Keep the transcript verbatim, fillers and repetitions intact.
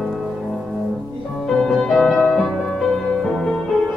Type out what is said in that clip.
(no speech)